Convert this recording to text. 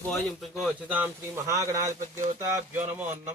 ప్రకోచితాం Shri Mahaganadhipati దేవతాభ్యో Namo.